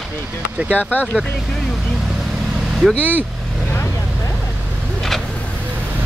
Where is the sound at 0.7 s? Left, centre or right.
Left.